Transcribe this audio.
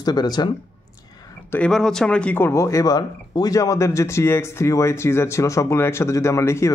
বুঝতে পেরেছেন? তো এবার হচ্ছে আমরা কি করব, এবার ওই যে আমাদের যে 3x 3y 3z ছিল সবগুলো একসাথে যদি আমরা লিখি।